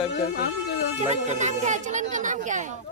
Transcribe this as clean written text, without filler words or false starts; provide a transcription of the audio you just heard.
करके लाइक कर दीजिएगा। चैनल का नाम क्या है? चैनल का नाम क्या है?